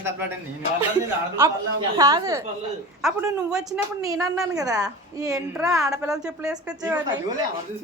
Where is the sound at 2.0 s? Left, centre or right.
Centre.